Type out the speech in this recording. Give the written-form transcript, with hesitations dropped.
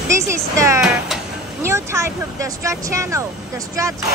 This is the new type of the strut channel, the strut.